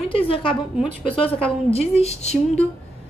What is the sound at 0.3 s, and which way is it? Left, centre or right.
Speech, left.